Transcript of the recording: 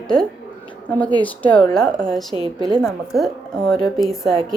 നമുക്ക് ഇഷ്ടമുള്ള ഷേപ്പിൽ നമുക്ക് ഓരോ പീസാക്കി.